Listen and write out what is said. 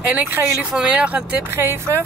En ik ga jullie vanmiddag een tip geven.